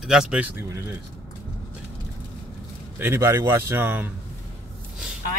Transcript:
That's basically what it is. Anybody watch?